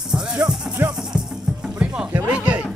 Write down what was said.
Jump, jump. Primo. Que brinque.